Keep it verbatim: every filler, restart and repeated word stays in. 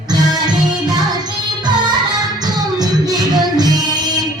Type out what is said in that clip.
ഞാനിതാ ശ്രീപാദം കുമ്പിടുന്നേൻ.